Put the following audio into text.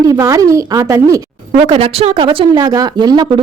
వారిని ఆ తల్లి ఒక రక్షా కవచంలాగా ఎల్లప్పుడూ.